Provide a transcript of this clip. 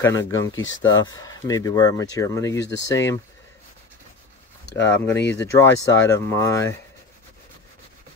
Kind of gunky stuff, maybe wear material. I'm going to use the same. I'm going to use the dry side of my